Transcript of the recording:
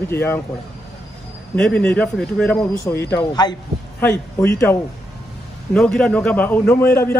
Gye yankola. Naye bino ebyaffe bye tubeeramu, oluusi oyitawo. Hype. Hype, oyitawo nogira nogamba, oh, nomwerabira.